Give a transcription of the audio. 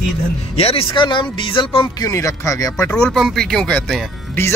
ईंधन। यार इसका नाम डीजल पंप क्यों नहीं रखा गया, पेट्रोल पंप ही क्यों कहते हैं? डीजल।